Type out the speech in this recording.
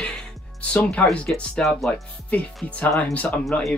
Some characters get stabbed like 50 times. I'm not even